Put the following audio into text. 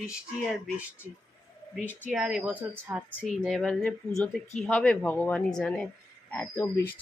বৃষ্টি আর বৃষ্টি, বৃষ্টি আর এবছর ছাড়ছেই না। এবারে যে পুজোতে কি হবে ভগবানই জানে, এত বৃষ্টি।